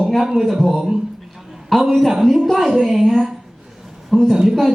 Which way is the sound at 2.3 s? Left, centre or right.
Centre.